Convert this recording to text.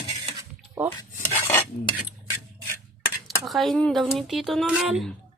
Oh. Kakainin daw ni Tito Nomel.